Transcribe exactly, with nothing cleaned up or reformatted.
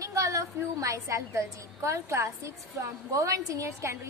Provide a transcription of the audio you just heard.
Morning all of you, myself Daljit Kaur, class six from Government Senior Secondary.